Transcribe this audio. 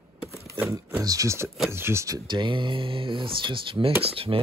And it's just mixed, man.